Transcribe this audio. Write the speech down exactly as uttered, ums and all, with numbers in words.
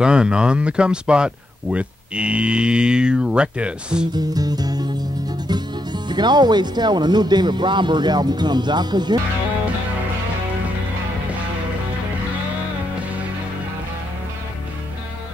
Sun on the Cum Spot with Erectus. You can always tell when a new David Bromberg album comes out because you're...